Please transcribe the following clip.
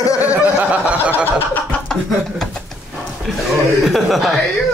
Hey, you.